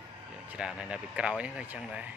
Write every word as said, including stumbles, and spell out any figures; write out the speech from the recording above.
យើងច្រើនហើយនៅពីក្រោយនេះក៏អញ្ចឹងដែរ។